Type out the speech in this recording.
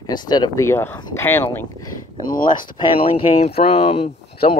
instead of the paneling. Unless the paneling came from somewhere.